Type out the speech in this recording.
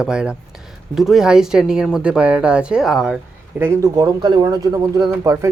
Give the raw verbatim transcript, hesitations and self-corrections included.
পায়রা দুটোই হাই স্ট্যান্ডিংয়ের মধ্যে পায়রাটা আছে। আর এটা কিন্তু গরমকালে ওড়ানোর জন্য বন্ধুরা একদম পারফেক্ট।